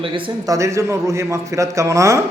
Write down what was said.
গেছেন, তাদের জন্য রুহে মাগফিরাত কামনা।